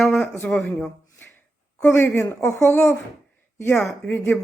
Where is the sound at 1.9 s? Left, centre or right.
Left.